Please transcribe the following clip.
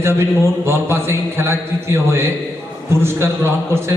Zabin moon বল passing খেলায় তৃতীয় হয়ে পুরস্কার গ্রহণ করছেন।